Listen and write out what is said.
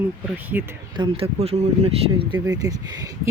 Прохід, там також можна щось дивитись.